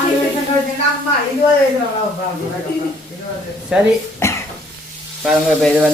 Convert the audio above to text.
அம்மா 20 வயசுல. சரி பாருங்க, இப்போ இது வந்து.